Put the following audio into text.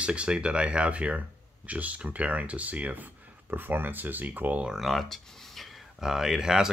368 that I have here, just comparing to see if performance is equal or not. It has a